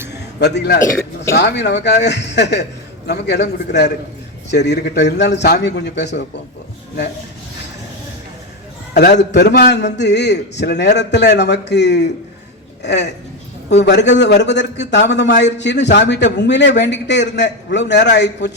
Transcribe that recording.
பார்த்தீங்களா, சாமி நமக்காக நமக்கு இடம் கொடுக்குறாரு. சரி இருக்கட்டும், இருந்தாலும் சாமியை கொஞ்சம் பேச வைப்போம் இப்போ. என்ன? அதாவது பெருமான் வந்து சில நேரத்தில் நமக்கு வருவதற்கு தாமதமாயிருச்சுன்னு சாமிகிட்ட உண்மையிலே வேண்டிக்கிட்டே இருந்தேன். இவ்வளவு நேரம் ஆகி போச்சு.